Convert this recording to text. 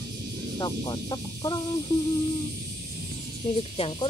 トコトココロン。ミルクちゃんコ。